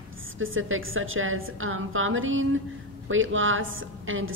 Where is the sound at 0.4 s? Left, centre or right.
Right.